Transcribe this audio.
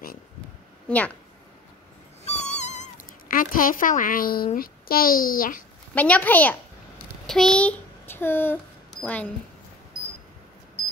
No. I take for wine. Yay. But no player. 3, 2, 1.